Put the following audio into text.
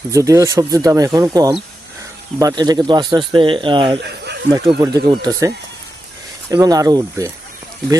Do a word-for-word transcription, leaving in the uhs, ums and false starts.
যদিও সবজির দাম এখন কম, বাট এটা কিন্তু আস্তে আস্তে আহ, একটু উপর দিকে উঠতেছে এবং আরও উঠবে।